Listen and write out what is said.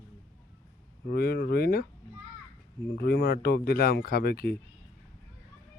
রুই রুই না, রুই মারা টোপ দিলাম, খাবে কি?